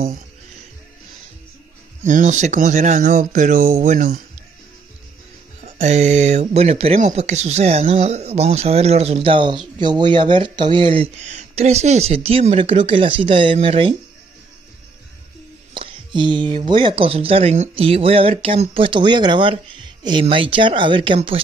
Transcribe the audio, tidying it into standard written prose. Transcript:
No sé cómo será, ¿no? Pero bueno. Bueno, esperemos pues que suceda, ¿no? Vamos a ver los resultados. Yo voy a ver todavía el 13 de septiembre, creo que es la cita de MRI. Y voy a consultar y voy a ver qué han puesto. Voy a grabar en MyChart a ver qué han puesto.